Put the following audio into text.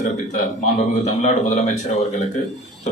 சிறப்பித்த மாண்புமிகு தமிழ்நாடு முதலமைச்சர் அவர்களுக்கு.